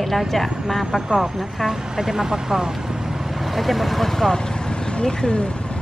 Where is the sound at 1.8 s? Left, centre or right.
Right.